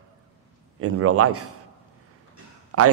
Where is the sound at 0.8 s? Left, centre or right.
Right.